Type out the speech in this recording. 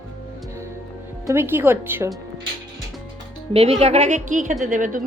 তুমি কি করছো? বেবি কাঁকড়াকে কি খেতে দেবে তুমি?